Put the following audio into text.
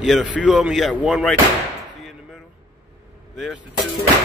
You had a few of them. You got one right there. See in the middle? There's the two right